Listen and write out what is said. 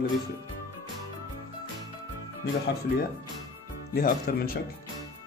اللي بيفرق. نيجي حرف الياء، ليها أكتر من شكل.